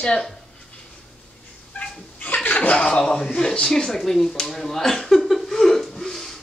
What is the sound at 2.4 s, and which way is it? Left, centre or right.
Chuckle, left.